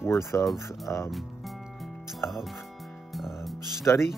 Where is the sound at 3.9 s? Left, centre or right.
Left.